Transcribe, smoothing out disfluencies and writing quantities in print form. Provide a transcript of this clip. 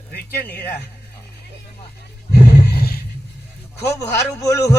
વિચન હીરા, ખૂબ સારું બોલું.